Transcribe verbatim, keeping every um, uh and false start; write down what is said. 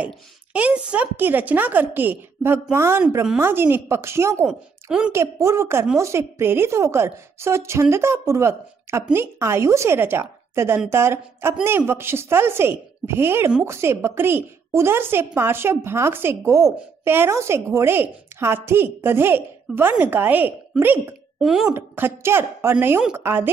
इन सब की रचना करके भगवान ब्रह्मा जी ने पक्षियों को उनके पूर्व कर्मों से प्रेरित होकर स्वच्छंदता पूर्वक अपनी आयु से रचा। तदंतर अपने वक्षस्थल से भेड़, मुख से बकरी, उदर से पार्श्व भाग से गो, पैरों से घोड़े, हाथी, गधे, वन गाय, मृग, ऊंट, खच्चर और नयुंक आदि।